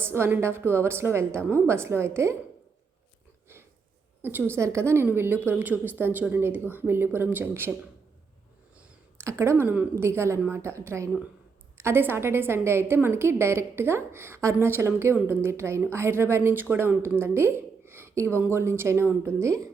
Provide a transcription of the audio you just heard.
1.5-2 అవర్స్లో వెళ్తాము బస్సులో అయితే. చూసారు కదా, నేను విల్లుపురం చూపిస్తాను చూడండి. ఇదిగో విల్లుపురం జంక్షన్, అక్కడ మనం దిగాలన్నమాట ట్రైను. అదే సాటర్డే సండే అయితే మనకి డైరెక్ట్గా అరుణాచలంకే ఉంటుంది ట్రైన్. హైదరాబాద్ నుంచి కూడా ఉంటుందండి, ఈ ఒంగోలు నుంచి అయినా ఉంటుంది.